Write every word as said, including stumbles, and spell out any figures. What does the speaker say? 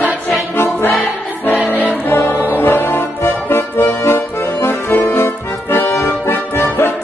Козаченьку верне з перемогою.